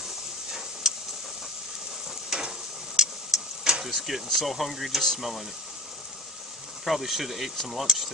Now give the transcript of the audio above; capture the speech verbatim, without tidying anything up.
Just getting so hungry just smelling it. Probably should have ate some lunch today.